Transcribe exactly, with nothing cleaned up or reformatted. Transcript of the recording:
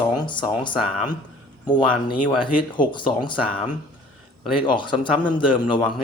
สอง สอง สาม เมื่อวานนี้วันอาทิตย์ หก สอง สาม เลขออกซ้ำๆเดิมๆระวังให้